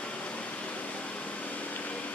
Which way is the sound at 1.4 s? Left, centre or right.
Left.